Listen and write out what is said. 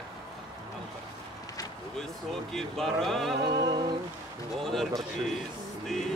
У высокіх барах водар чысты.